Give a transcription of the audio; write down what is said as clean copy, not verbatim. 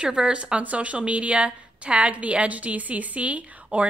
Traverse on social media, tag the Edge DCC, or